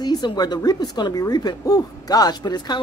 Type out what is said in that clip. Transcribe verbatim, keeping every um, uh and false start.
Season where the reaper's gonna be reaping. Ooh, gosh, but it's kind of